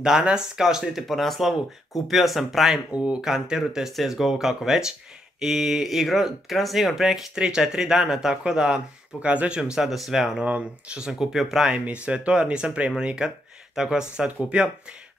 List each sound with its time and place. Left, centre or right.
0.1 s speech: centre
1.0 s speech: centre
2.9 s speech: right
3.3 s speech: centre
7.3 s speech: centre
9.8 s speech: centre
10.4 s speech: right; by 11.7 s centre
11.7 s speech: right